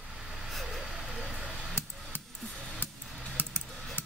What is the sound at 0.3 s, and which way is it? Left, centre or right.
Vehicle, centre.